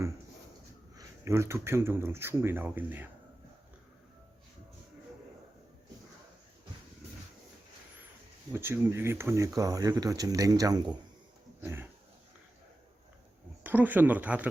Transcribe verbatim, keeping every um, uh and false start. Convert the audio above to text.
열두 평 정도는 충분히 나오겠네요. 뭐 지금 여기 보니까 여기도 지금 냉장고, 예. 풀옵션으로 다 들어가.